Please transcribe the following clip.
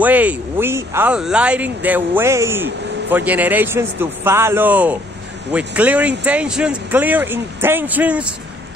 Way. We are lighting the way for generations to follow with clear intentions.